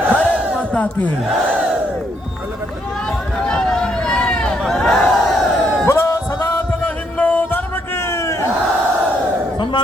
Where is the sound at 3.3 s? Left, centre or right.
Centre.